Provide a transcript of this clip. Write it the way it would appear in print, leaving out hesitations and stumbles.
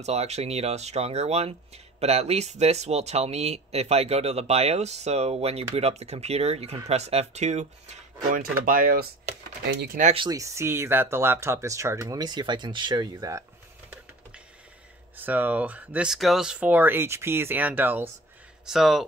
I'll actually need a stronger one, but at least this will tell me if I go to the BIOS. So when you boot up the computer, you can press F2, go into the BIOS, and you can actually see that the laptop is charging. Let me see if I can show you that. So this goes for HPs and Dells. So